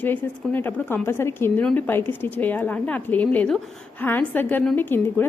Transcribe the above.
వేసేసుకునేటప్పుడు compulsory కింది నుండి పైకి స్టిచ్ వేయాలా అంటే అట్లా ఏం లేదు, హ్యాండ్స్ దగ్గర నుండి కిందికి కూడా.